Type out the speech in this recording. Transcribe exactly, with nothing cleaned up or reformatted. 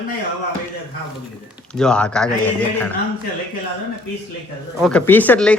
નહીં, હવા વહી જાય, હાવ બગડી જાય. જો આ કાગળિયા દેખાણા. નામ છે લખેલા છે ને, પીસ લખેલા છે. ઓકે, પીસ જ.